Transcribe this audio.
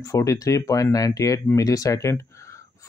43.98 millisecond.